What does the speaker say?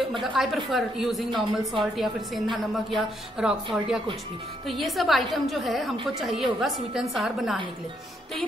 मतलब I prefer using normal salt या फिर सेंधा नमक या रॉक सॉल्ट या कुछ भी। तो ये सब आइटम जो है हमको चाहिए होगा स्वीट एंड सार बनाने के लिए। तो ये